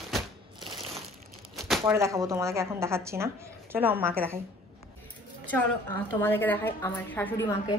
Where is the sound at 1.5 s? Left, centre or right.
Centre.